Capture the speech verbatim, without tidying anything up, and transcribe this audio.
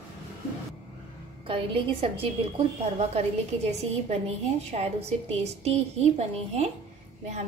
करेले की सब्जी बिल्कुल भरवा करेले की जैसी ही बनी है, शायद उसे टेस्टी ही बनी है। मैं।